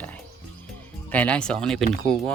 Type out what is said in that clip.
ไก่ลายสองนี่เป็นคู่ว